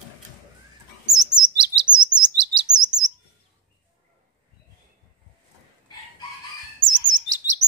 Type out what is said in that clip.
(no speech)